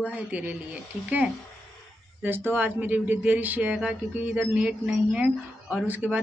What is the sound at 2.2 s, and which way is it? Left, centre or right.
Speech, right.